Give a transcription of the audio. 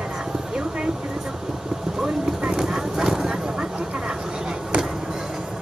から両替するとき、お降りの際はバスが止まってからお願いします。